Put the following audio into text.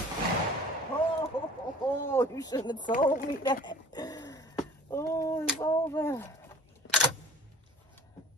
Oh, you shouldn't have told me that. Oh, it's over.